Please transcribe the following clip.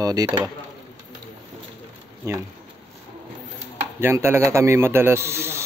Dito ba? Yan. Diyan talaga kami madalas.